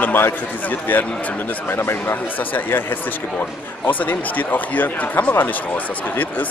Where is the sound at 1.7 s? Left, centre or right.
Left.